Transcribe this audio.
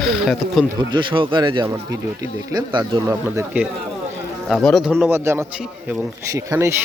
এতক্ষণ ধৈর্য সহকারে যে আমার ভিডিওটি দেখলেন তার জন্য আপনাদেরকে আবারও ধন্যবাদ জানাচ্ছি এবং সেখানেই।